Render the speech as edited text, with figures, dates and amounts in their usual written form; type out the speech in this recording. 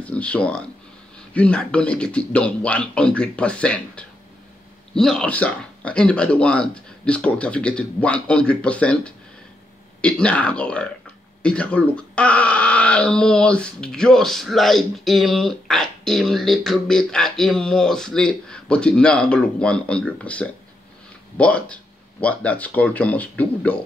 And so on. You're not gonna get it done 100%. No, sir. Anybody want the sculptor to get it 100%? It not gonna work. It gonna look almost just like him, a him little bit, a him mostly, but it not gonna look 100%. But what that sculptor must do though,